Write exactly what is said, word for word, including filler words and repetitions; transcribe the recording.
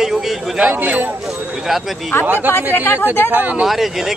होगी गुजरात में, गुजरात में दी। आपके पास रिकॉर्ड हो दे दो। हमारे जिले।